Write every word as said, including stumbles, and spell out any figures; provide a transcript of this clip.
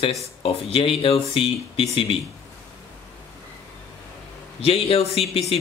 Of J L C P C B. J L C P C